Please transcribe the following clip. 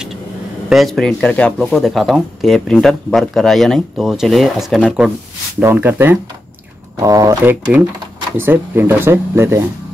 Page print करके आप लोग को दिखाता हूँ कि ये प्रिंटर वर्क कर रहा है या नहीं। तो चलिए स्कैनर को डाउन करते हैं और एक प्रिंट इसे प्रिंटर से लेते हैं।